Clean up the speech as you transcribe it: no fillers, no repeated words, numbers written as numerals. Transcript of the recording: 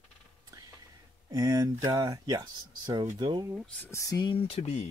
And yes, so those seem to be